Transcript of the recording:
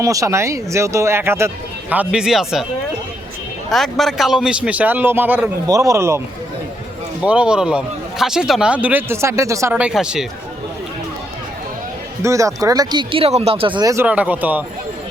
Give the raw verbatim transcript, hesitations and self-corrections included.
সমস্যা নাই, যেহেতু এক হাতে হাত বিজি আছে। একবারে কালো মিশমিশে, আর লোম আবার বড় বড় লোম, বড় বড় লোম। খাসি তো না, দূরে চারটে তো চারোটাই খাসি, দুই দাঁত করে। এটা কি কীরকম দাম চাচ্ছে? এই জোড়াটা কত?